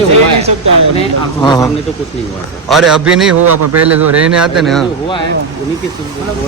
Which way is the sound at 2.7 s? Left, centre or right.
Centre.